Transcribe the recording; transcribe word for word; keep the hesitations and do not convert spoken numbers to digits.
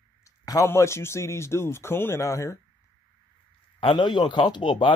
How much you see these dudes cooning out here. I know you're uncomfortable about